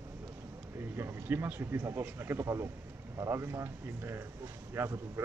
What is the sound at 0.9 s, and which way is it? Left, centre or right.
A man's voice, right.